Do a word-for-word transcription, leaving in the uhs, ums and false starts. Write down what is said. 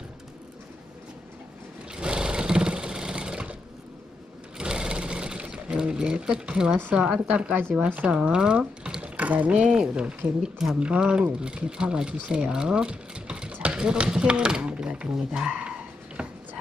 여기 끝에 와서 안단까지 와서 그 다음에 이렇게 밑에 한번 이렇게 박아주세요. 자, 이렇게 마무리가 됩니다. 자,